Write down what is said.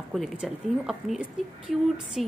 आपको लेके चलती हूँ अपनी इतनी क्यूट सी।